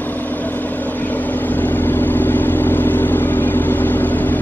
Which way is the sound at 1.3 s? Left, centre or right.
Left.